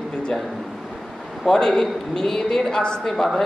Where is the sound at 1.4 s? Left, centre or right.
Centre.